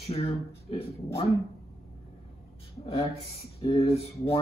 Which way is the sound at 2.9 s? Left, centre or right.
Left.